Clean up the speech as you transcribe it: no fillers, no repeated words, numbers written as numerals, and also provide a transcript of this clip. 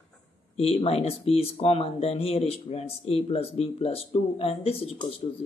A minus b is common, then here students a plus b plus 2 and this is equals to 0.